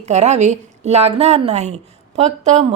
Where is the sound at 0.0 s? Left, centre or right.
Right.